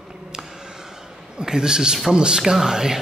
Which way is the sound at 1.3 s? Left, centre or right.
Centre.